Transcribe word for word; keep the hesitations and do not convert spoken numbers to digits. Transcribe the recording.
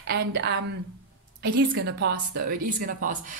And, um, it is gonna pass, though. It is gonna pass.